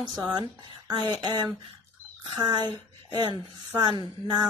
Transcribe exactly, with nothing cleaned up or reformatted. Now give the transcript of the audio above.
สอน I am kind and fun now.